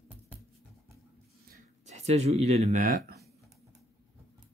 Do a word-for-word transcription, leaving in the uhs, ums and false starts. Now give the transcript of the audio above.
تحتاج إلى الماء.